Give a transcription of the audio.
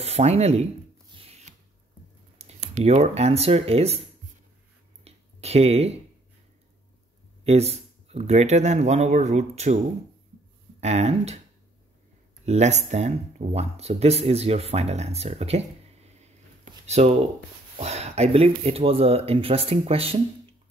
Finally, your answer is k is greater than 1 over root 2 and less than 1. So this is your final answer. Okay. So I believe it was an interesting question.